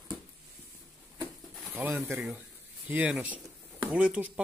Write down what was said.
Kalenteri on hienos.